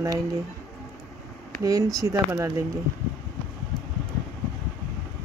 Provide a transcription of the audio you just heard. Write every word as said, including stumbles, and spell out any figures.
बनाएंगे, प्लेन सीधा बना लेंगे।